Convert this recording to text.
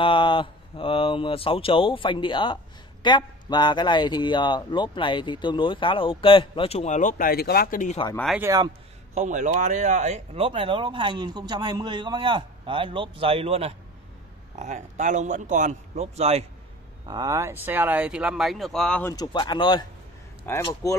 6 chấu, phanh đĩa kép. Và cái này thì lốp này thì tương đối khá là ok. Nói chung là lốp này thì các bác cứ đi thoải mái cho em, không phải lo đấy ấy. Lốp này nó lốp 2020 các bác nhá. Đấy, lốp dày luôn này. Đấy, ta lông vẫn còn, lốp dày. Đấy, xe này thì lăn bánh được có hơn chục vạn thôi. Đấy, và cua.